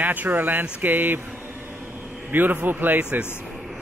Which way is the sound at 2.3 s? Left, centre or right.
Right.